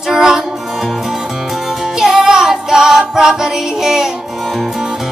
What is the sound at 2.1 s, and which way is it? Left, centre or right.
Music, right.